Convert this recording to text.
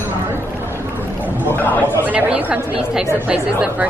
Whenever you come to these types of places, the first